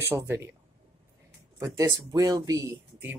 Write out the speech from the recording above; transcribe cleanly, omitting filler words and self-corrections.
Video. But this will be the